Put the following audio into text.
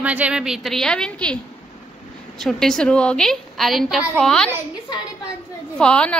मजे में बीत रही है अब इनकी छुट्टी शुरू होगी। और इनका फोन 5:30 बजे। फोन।